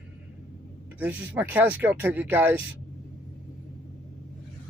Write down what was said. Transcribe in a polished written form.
But this is my Catskill ticket, guys.